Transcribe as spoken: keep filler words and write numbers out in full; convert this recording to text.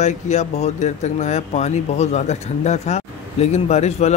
किया, बहुत देर तक नहाया, पानी बहुत ज़्यादा ठंडा था, लेकिन बारिश वाला।